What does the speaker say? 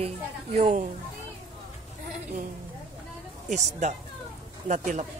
Yung isda na tilapia.